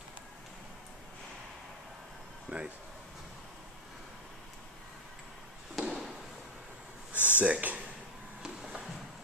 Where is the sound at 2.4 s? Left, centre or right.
Right.